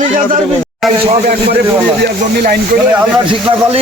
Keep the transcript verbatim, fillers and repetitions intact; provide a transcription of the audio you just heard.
সব একবারে পুড়িয়ে দেওয়ার জন্য লাইন করে আমরা ঠিক না করলে।